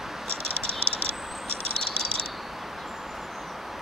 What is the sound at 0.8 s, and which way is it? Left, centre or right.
Cricket, left.